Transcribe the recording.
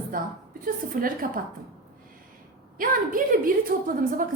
Bütün sıfırları kapattım. Yani 1 ile 1'i topladığımızda bakın.